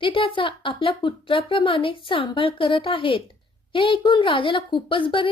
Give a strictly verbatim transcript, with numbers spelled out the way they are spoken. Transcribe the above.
ते त्याचा आपल्या पुत्राप्रमाणे सांभाळ करत आहेत. हे ऐकून राजाला खूपच बरे.